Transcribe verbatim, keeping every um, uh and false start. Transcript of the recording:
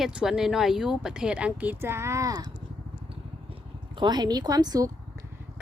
ฮ็ดสวนน้อยๆอยู่ประเทศอังกฤษจ้า ขอให้มีความสุข